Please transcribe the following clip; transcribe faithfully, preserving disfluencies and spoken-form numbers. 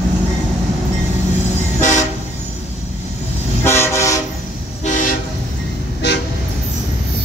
(no speech)